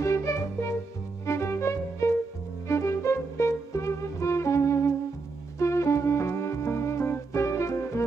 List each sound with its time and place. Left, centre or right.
0.0 s music: left